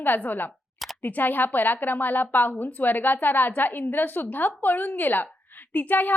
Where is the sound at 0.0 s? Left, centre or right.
Left.